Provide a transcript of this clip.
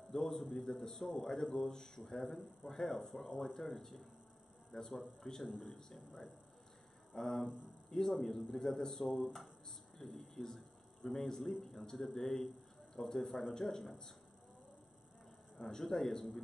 Those who believe that the soul either goes to heaven or hell for all eternity. That's what Christianism believes in, right? Islamism believes that the soul remains sleeping until the day of the final judgment. Judaism